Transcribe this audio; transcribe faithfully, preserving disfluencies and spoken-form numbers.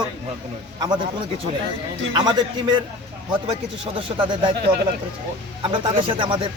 আমাদের কোনো কিছু নেই। আমাদের টিমের হয়তোবা কিছু সদস্য তাদের দায়িত্ব অবহেলা করেছে, আমরা তাদের সাথে আমাদের।